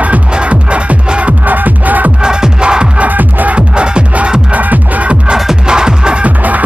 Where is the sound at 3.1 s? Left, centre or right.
Right.